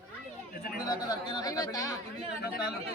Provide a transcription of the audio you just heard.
ಉಂಡಿ ಲೆಕ್ಕದ ಅರ್ಕೆನ ಬೇಕಾ? ಬೆಳ್ಳಿ ಕಿವಿ, ಕಣ್ಣು, ಕಾಲು, ಕೈ.